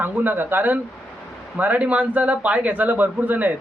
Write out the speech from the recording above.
सांगू नका, कारण मराठी माणसाला पाय घ्यायला भरपूर जण आहेत.